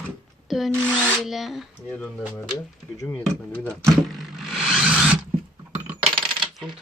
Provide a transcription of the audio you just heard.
Dönmüyor bile. Niye döndürmedi? Gücüm yetmedi, bir dakika. Son.